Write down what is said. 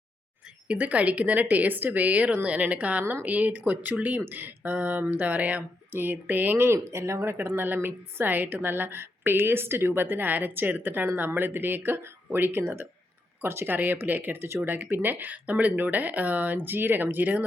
ഇത് കഴിക്കുന്നതിന്റെ ടേസ്റ്റ് വേറൊന്ന് തന്നെയാണ്. കാരണം ഈ കൊച്ചുള്ളിയും എന്താ പറയുക, ഈ തേങ്ങയും എല്ലാം കൂടെ കിടന്ന് നല്ല മിക്സായിട്ട് നല്ല പേസ്റ്റ് രൂപത്തിൽ അരച്ചെടുത്തിട്ടാണ് നമ്മളിതിലേക്ക് ഒഴിക്കുന്നത്. കുറച്ച് കറിവേപ്പിലയൊക്കെ എടുത്ത് ചൂടാക്കി പിന്നെ നമ്മളിതിന്റെ കൂടെ ജീരകം.